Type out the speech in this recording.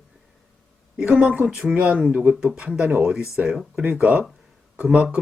이것만큼 중요한 또 판단이 어디 있어요? 그러니까 그만큼.